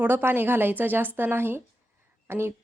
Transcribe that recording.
थोडं पाणी घालायचं, जास्त नाही. आणि